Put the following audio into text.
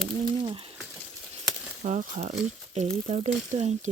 Nyuaj nyuaj. Qhov wb ev tau dej tuaj ces.